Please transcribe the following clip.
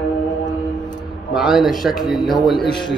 معانا الشكل اللي هو القشري.